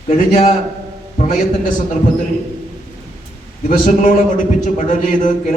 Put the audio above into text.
കഴിഞ്ഞ പ്രളയത്തിന്റെ സന്ദർഭത്തിൽ ദിവസങ്ങളോളം അടുപ്പിച്ച് മഴ ചെയ്ത്.